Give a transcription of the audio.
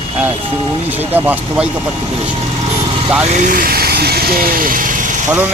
হ্যাঁ, উনি সেটা বাস্তবায়িত করতে পেরেছিলেন। তার এই স্মৃতিকে স্মরণে।